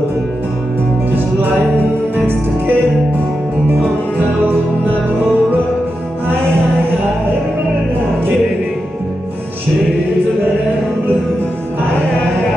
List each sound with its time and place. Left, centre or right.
2.1 s music: right